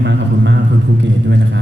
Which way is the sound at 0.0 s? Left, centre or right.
Right.